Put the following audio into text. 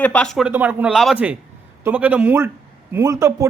Pass করে তোমার কোনো লাভ আছে? তোমাকে তো মূল তো।